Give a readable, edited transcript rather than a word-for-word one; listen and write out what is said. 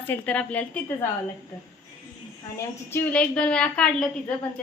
असेल तर आपल्याला तिथं जावं लागतं. आणि आमची चिवला एक दोन वेळा काढलं तिचं, पण ते.